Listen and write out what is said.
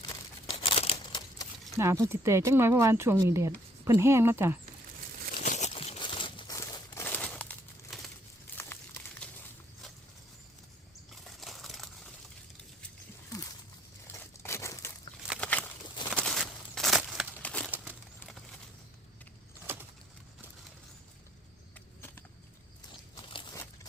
หน้าเพิ่นสิแตกจักหน่อย เพราะว่าช่วงนี้แดดเพิ่นแฮงเนาะจ้ะ